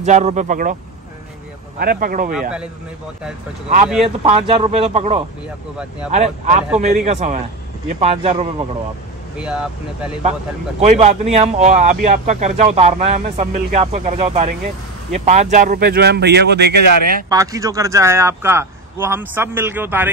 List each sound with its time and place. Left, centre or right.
0.0 s speech: right
1.8 s speech: right
3.6 s speech: right
9.4 s speech: centre
10.8 s speech: right
17.3 s speech: centre